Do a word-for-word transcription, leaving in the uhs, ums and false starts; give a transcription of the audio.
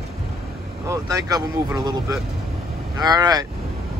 Oh, thank God we're moving a little bit. All right.